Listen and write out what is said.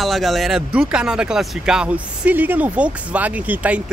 Fala galera do canal da Classificarro, se liga no Volkswagen que tá entrando.